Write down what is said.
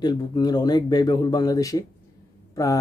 Hotel বুকিংয়ের অনেক ব্যয়বহুল বাংলাদেশে, প্রায়।